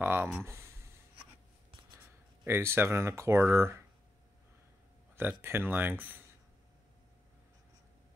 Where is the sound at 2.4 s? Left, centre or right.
Right.